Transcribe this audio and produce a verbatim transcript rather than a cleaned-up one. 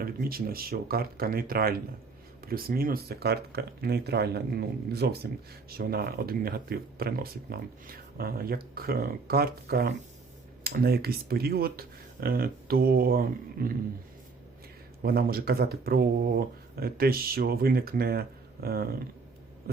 Відмічено, що картка нейтральна. Плюс-мінус — це картка нейтральна. Ну, не зовсім, що вона один негатив приносить нам. Як картка на якийсь період, то вона може казати про те, що виникне.